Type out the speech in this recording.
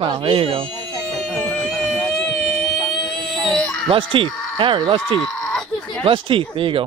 There you go. Less teeth. Harry, less teeth. Less teeth. There you go.